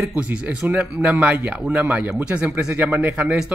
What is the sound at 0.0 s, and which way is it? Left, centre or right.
A man's voice, centre.